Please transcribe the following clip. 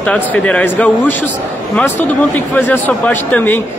Deputados federais gaúchos, mas todo mundo tem que fazer a sua parte também.